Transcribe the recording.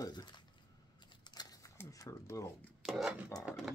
That's her little body.